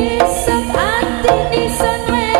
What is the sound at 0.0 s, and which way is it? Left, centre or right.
Music, centre.